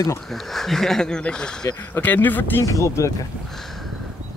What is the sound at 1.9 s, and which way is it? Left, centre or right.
Speech, left.